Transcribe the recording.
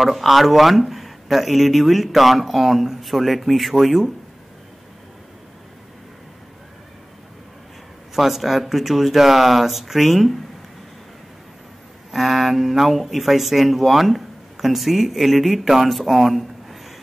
R1, the LED will turn on. So let me show you. First I have to choose the string, and now if I send 1, you can see LED turns on.